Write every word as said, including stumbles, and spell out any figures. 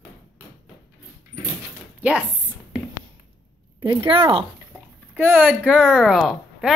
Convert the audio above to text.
Yes. Good girl. Good girl.